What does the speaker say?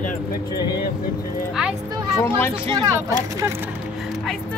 Got a picture here, picture there. I still have one to From when she was a put up. puppy. I still